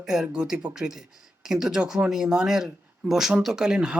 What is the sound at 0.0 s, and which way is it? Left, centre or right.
Speech, centre.